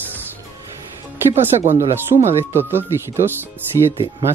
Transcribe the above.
¿Qué pasa cuando la suma de estos dos dígitos, 7 más